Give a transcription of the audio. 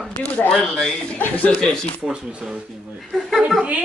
Do that. Poor lady. It's okay. She forced me, so it's getting late. I did.